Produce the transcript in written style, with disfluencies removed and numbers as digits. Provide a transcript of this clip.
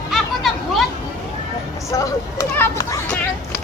Aku tembut. Kesel. Aku.